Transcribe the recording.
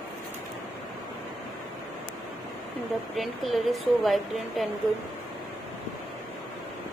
The print color is so vibrant and good.